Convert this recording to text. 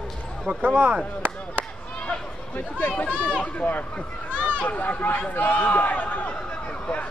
But come on. Far. Get back in the plane. You guys.